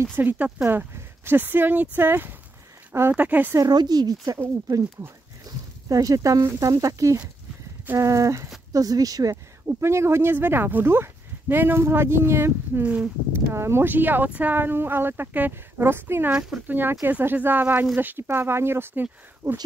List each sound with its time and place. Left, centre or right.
0.1 s speech: right
3.2 s a woman's voice: right
3.5 s a woman's voice: right
5.5 s a sound: right
5.9 s speech: right
8.0 s a sound: right
8.7 s speech: right
9.7 s speech: right
12.8 s a woman's voice: right
13.3 s speech: right
13.8 s speech: right
16.3 s speech: centre
16.6 s speech: right